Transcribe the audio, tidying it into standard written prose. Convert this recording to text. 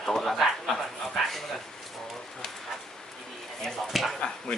โต๊ะแล้ว เอากาดขึ้นมาก่อนเอากาดขึ้นมาก่อน ดีๆอันนี้2 เมตร อ่ะหมื่น